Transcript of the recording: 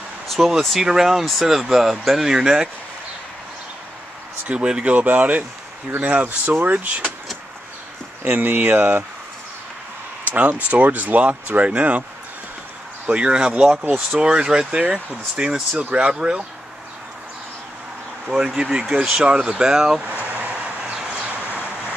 Swivel the seat around instead of bending your neck. It's a good way to go about it. You're going to have storage in the storage is locked right now, but you're going to have lockable storage right there with the stainless steel grab rail. Go ahead and give you a good shot of the bow.